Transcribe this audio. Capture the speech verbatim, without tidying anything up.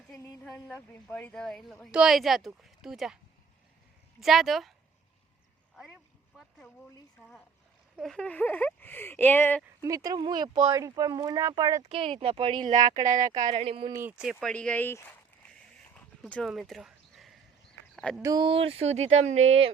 તોય જા તું, તું જા, જા તો. અરે પથ્થર બોલી સા. એ મિત્રો, હું એ પડી પણ હું ના પડત કેવી રીતના પડી? લાકડાના કારણે હું નીચે પડી ગઈ. જો મિત્રો, આ દૂર સુધી તમને.